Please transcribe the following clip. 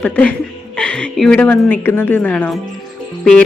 ഇവിടെ വന്ന് നിൽക്കുന്നത് എന്നാണോ? പേര്.